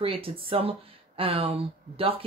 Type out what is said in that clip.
Created some documents.